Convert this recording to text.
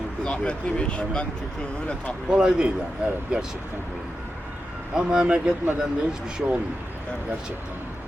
Zahmetli bir iş. Ben çünkü öyle tahmin Kolay değil yani. Evet, gerçekten kolay değil. Ama emek etmeden de hiçbir şey olmuyor. Evet. Gerçekten.